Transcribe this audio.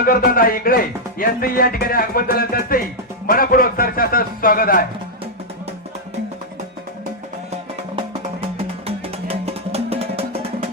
दादा इंगळे यांचंही या ठिकाणी आगमन झालं, त्यांचंही मनपूर्वक सरशाचं स्वागत आहे.